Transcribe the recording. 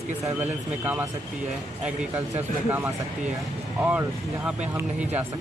के सर्वेलेंस में काम आ सकती है, एग्रीकल्चर में काम आ सकती है और जहाँ पे हम नहीं जा सकते।